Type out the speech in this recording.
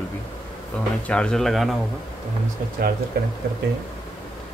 तो हमें चार्जर लगाना होगा, तो हम इसका चार्जर कनेक्ट करते हैं।